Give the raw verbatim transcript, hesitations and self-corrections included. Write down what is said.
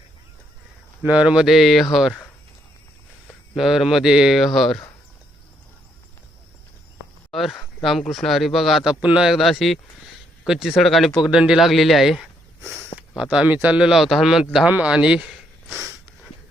नर्मदे हर, नर्मदे हर हर रामकृष्ण हरी. बघा, आता पुन्हा एकदा अशी कच्ची सडक आणि पगडंडी लागलेली आहे. आता आम्ही चाललेलो आहोत हनुमंत धाम आणि.